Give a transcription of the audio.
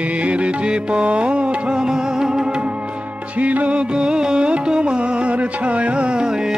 যে পথ আমার ছিল গো তোমার ছায়ায়।